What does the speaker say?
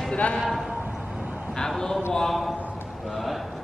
Sit up. Have a little walk. Good.